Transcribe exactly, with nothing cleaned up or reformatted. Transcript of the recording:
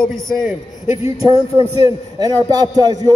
Be saved. If you turn from sin and are baptized, you'll